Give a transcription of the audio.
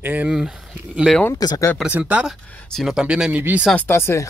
En León, que se acaba de presentar, sino también en Ibiza hasta hace